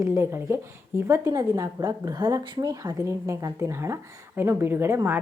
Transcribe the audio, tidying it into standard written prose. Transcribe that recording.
ಜಿಲ್ಲೆಗಳಿಗೆ ಇವತ್ತಿನ ದಿನ ಕೂಡ ಗೃಹಲಕ್ಷ್ಮಿ 18ನೇ ಕಂತಿನ ಹಣ ಏನು ಬಿಡುಗಡೆ.